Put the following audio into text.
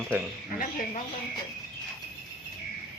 ำผึ้ง น้ำผึ้งลองเบิ่งเถอะ